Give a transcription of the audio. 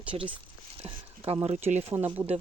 Через камеру телефона буде.